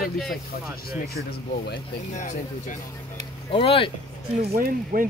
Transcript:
At least like touch it just to make sure it doesn't blow away. Thank you. Same to you. All right. Win, win.